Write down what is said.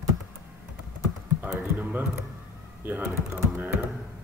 ID number, यहाँ लिखता हूँ नेम।